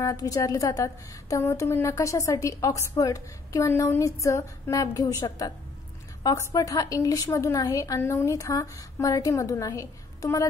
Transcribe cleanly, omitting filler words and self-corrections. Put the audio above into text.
विचारले जातात, त्यामुळे तुम्ही नकाशासाठी ऑक्सफर्ड किंवा नवनीतचं मॅप घेऊ शकतात. ऑक्सफर्ड हा इंग्लिशमधून आहे आणि नवनीत हा मराठीमधून आहे. तुम्हाला.